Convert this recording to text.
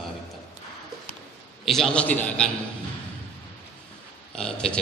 Insya Allah tidak akan terjadi.